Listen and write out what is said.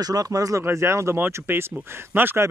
Onako mrzlo ga je izjavno domačo pesmo. Znaš kaj bi?